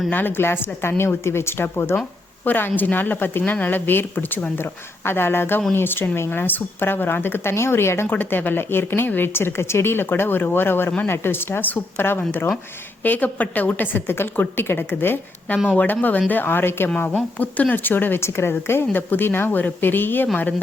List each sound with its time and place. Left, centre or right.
0.1 s a woman's voice: left
2.4 s speech: left
8.1 s speech: left
15.7 s speech: left
17.1 s speech: left
18.2 s speech: left